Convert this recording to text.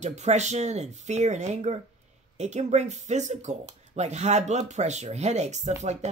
Depression and fear and anger. It can bring physical, like high blood pressure, headaches, stuff like that.